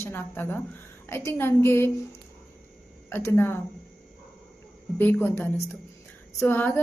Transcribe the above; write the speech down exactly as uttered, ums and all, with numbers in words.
ಹಾಕಿದಾಗ I think ನನಗೆ ಅದನ್ನು ಬೇಕು ಅಂತ ಅನ್ನಿಸ್ತು. ಸೊ ಹಾಗಾಗಿ.